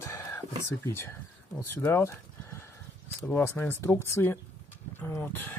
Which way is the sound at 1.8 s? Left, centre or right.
Left.